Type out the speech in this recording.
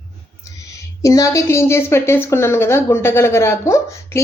ఇందాకే క్లీన్ చేసి పెట్టేసుకున్నాను కదా గుంటగలగరాకు. క్లీన్.